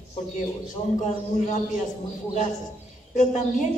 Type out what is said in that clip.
Porque son cosas muy rápidas, muy fugaces. Pero también